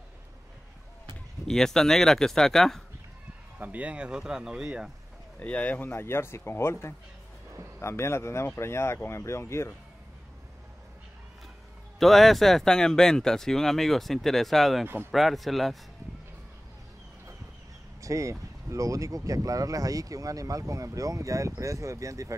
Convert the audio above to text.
¿Y esta negra que está acá? También es otra novilla. Ella es una Jersey con Holstein. También la tenemos preñada con embrión Gyr. Todas esas están en venta. Si un amigo está interesado en comprárselas. Sí, lo único que aclararles ahí que un animal con embrión ya el precio es bien diferente.